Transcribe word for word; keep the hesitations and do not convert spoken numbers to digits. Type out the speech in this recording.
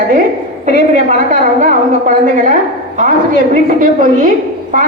பெரிய பெரிய பணக்காரவங்க அவங்க குழந்தைகளை ஆசிரியர் வீட்டுக்கே போய்.